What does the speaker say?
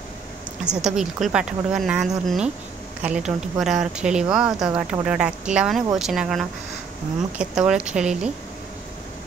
ସେ ତ ବିଲକୁଲ ପାଠ ପଢ଼ିବା ନାଁ ଧରୁନି, ଖାଲି 24 ଆୱାର ଖେଳିବ। ଆଉ ତ ପାଠ ପଢ଼ିବା ଡାକିଲା ମାନେ କହୁଛି ନା କ'ଣ, ମୁଁ କେତେବେଳେ ଖେଳିଲି।